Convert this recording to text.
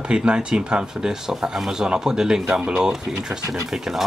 I paid £19 for this off of Amazon. I'll put the link down below if you're interested in picking it up.